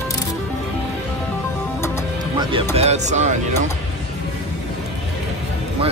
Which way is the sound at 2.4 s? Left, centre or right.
Centre.